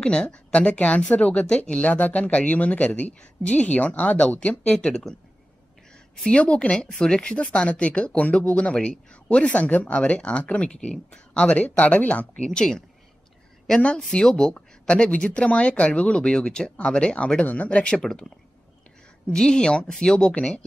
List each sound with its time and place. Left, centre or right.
0.0 s speech: centre
4.7 s speech: centre
6.2 s speech: left
12.4 s speech: centre
14.2 s speech: centre
14.5 s speech: left
19.3 s speech: centre
20.3 s speech: left